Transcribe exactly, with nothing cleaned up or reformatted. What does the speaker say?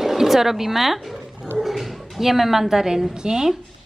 I co robimy? Jemy mandarynki.